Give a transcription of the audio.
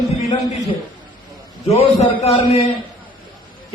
વિનંતી છે, જો સરકારને.